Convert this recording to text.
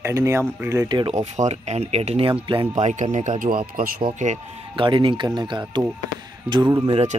Adenium related offer and adenium plant buy करने का जो आपका शौक़ है गार्डनिंग करने का, तो ज़रूर मेरा चैनल।